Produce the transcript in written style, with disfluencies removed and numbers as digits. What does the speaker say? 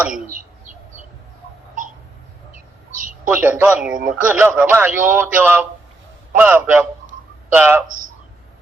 ครูจันทรนี่เมื่อคืนเราก็มาอยู่ แต่ว่ามาแบบก็